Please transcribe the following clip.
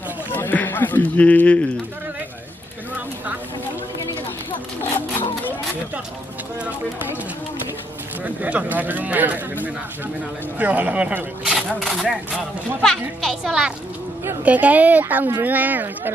Iya. Wah, kayak solar. Kayak tanggung belah.